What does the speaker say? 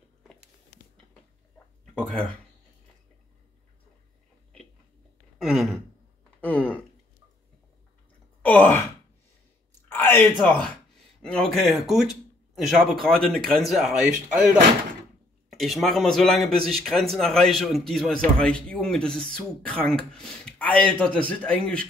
Okay. Oh. Alter. Okay, gut. Ich habe gerade eine Grenze erreicht. Alter. Ich mache immer so lange, bis ich Grenzen erreiche und diesmal ist es erreicht. Junge, das ist zu krank. Alter, das sind eigentlich.